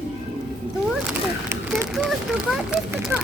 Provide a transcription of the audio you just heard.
Це просто, бачиш, така.